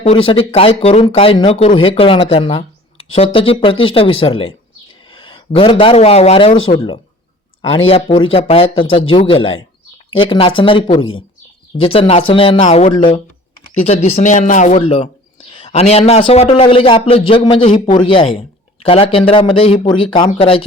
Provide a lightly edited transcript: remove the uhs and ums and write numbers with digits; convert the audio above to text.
पोरीसाठी काय करून काय न करू हे कळलं त्यांना. स्वतःची प्रतिष्ठा विसरले, घरदार वाऱ्यावर सोडलं आणि या पोरीच्या पायात त्यांचा जीव गेला आहे. एक नाचणारी पोरगी, जिचं नाचणं यांना आवडलं, तिचं दिसणं यांना आवडलं आणि यांना असं वाटू लागलं की आपलं जग म्हणजे ही पोरगी आहे. कला केंद्रामध्ये ही पोरगी काम करायची.